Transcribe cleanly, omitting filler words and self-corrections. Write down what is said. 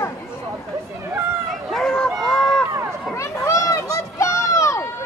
Run hard, let's go!